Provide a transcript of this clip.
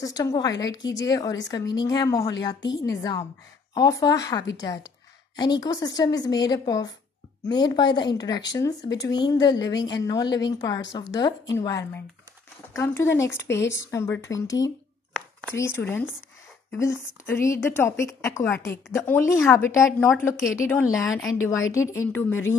System को highlight कीजिए और इसका meaning है माहौलियाती निज़ाम of a habitat. An ecosystem is made by the interactions between the living and non-living parts of the environment. Come to the next page, number 23, students. We will read the topic aquatic. The only habitat not located on land and divided into marine.